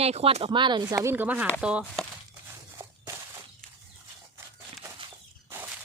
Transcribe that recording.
ญ่ควัดออกมาแล้วนี่สาวินก็มาหาต่อ